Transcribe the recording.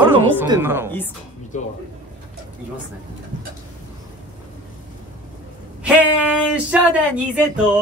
あるの持ってんの。いいっすか？見たい。いきますね。変車だにぜと。